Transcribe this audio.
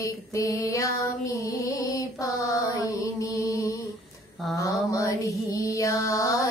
দেখতে আমি পাইনি। আমার হিয়া।